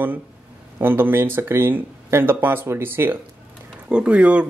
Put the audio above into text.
On the main screen, and the password is here. Go to your